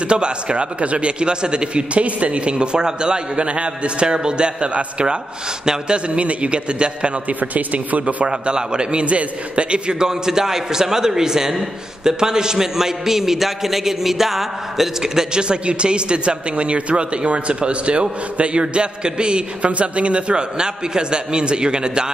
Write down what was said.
Askara, because Rabbi Akiva said that if you taste anything before Havdalah, you're going to have this terrible death of Askara. Now, it doesn't mean that you get the death penalty for tasting food before Havdalah. What it means is that if you're going to die for some other reason, the punishment might be midah keneged midah, that just like you tasted something in your throat that you weren't supposed to, that your death could be from something in the throat. Not because that means that you're going to die.